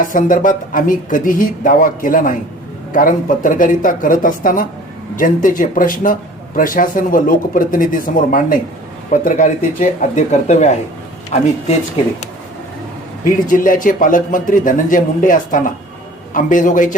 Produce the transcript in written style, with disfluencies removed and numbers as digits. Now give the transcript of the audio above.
संदर्भात आम्ही कधीही दावा केला नाही, कारण पत्रकारिता करत असताना जनतेचे प्रश्न प्रशासन व लोकप्रतिनिधीसमोर मांडणे पत्रकारितेचे आद्य कर्तव्य आहे. आम्ही तेच केले. बीड जिल्ह्याचे पालकमंत्री धनंजय मुंडे असताना अंबेजोगाईच्या.